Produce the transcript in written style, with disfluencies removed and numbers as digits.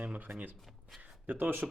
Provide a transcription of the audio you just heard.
Механізм. Для того, щоб